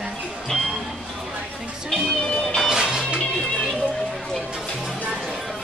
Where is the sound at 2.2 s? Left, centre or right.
Left.